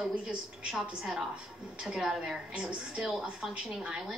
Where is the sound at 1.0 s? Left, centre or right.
Centre.